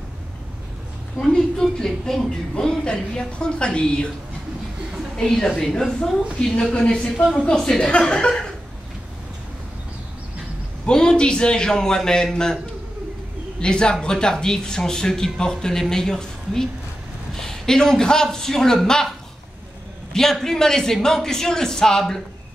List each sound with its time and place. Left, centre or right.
1.2 s a woman's voice: centre
5.1 s a woman's voice: centre
10.9 s a woman's voice: centre
13.6 s a woman's voice: centre